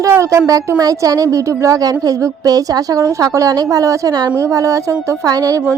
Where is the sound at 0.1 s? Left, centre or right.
Right.